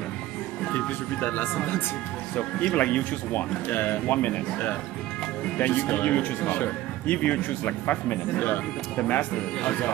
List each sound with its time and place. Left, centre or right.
0.7 s speech: left
2.3 s speech: left
5.6 s speech: left